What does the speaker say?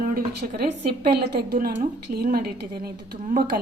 ನೋಡಿ ವೀಕ್ಷಕರೇ, ಸಿಪ್ಪೆ ಎಲ್ಲ ತೆಗೆದು ನಾನು ಕ್ಲೀನ್ ಮಾಡಿಟ್ಟಿದ್ದೇನೆ. ಇದು ತುಂಬ.